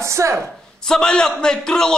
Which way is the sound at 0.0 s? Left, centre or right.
Right.